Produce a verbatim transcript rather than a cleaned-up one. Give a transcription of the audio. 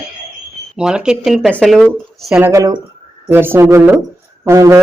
మొలకెత్తిన పెసలు, శనగలు, వేరుశనగ గుళ్ళు మనం.